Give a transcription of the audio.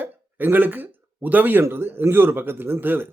எங்களுக்கு உதவி என்றது எங்கேயோ ஒரு பக்கத்திலிருந்து தேவை.